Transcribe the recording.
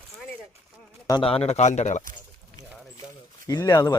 ആനയുടെ കാലിന്റെ അടയാളം ഇല്ല എന്ന്.